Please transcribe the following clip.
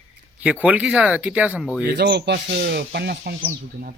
हे खोल किती असन भाऊ हे? जवळपास 50-55 फूट आहे ना.